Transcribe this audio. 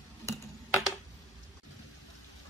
(no speech)